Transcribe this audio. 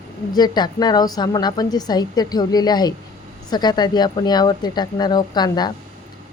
जे टाकणार आहोत सामान, आपण जे साहित्य ठेवलेले आहे, सगळ्यात आधी आपण यावरती टाकणार आहोत कांदा.